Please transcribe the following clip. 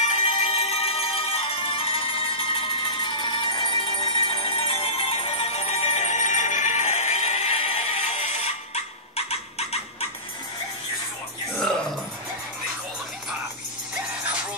Ugh.